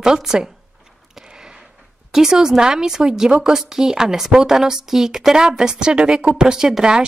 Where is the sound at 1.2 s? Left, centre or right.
Centre.